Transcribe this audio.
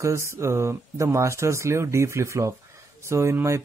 The master slave D flip-flop. So in my